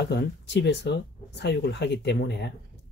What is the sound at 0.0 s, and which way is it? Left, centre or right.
Speech, left.